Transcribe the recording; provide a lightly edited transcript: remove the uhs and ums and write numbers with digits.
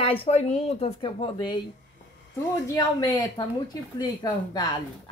Foi muitas que eu podei. Tudo aumenta, multiplica os galhos.